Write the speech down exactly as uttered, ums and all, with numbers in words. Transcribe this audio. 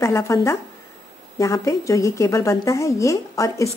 पहला फंदा यहाँ पे जो ये केबल बनता है ये, और इस।